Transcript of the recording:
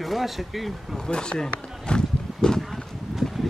Valle aquí, no puede ser.